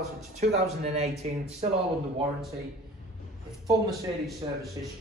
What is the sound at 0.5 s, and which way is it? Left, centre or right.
Speech, right.